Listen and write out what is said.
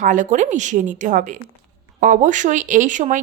ভালো করে মিশিয়ে নিতে হবে। অবশ্যই এই সময়।